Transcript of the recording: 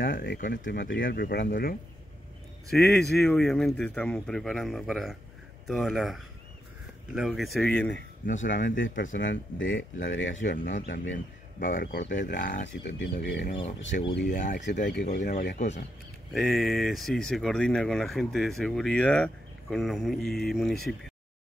Con este material preparándolo. Sí, obviamente estamos preparando para todo lo que se viene. No solamente es personal de la delegación, ¿no? También va a haber corte de tránsito, entiendo que no, seguridad, etcétera, hay que coordinar varias cosas. Sí, se coordina con la gente de seguridad, con los y municipios.